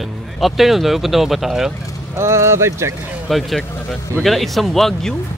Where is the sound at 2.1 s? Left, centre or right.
Right.